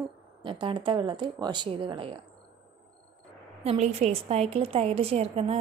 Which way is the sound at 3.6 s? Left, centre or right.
Right.